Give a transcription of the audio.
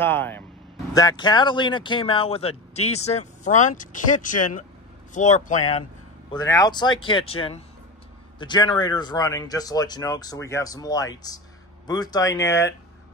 Time. That Catalina came out with a decent front kitchen floor plan with an outside kitchen. The generator is running, just to let you know, so we have some lights. Booth dinette.